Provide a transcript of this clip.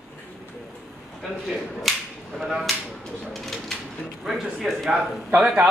跟住咁樣啦。Rangers 嘅時間。 919。